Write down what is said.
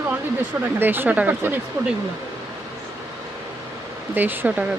Only 150 টাকা। 150 টাকা করে। এক্সপোর্ট এগুলো। 150 টাকা।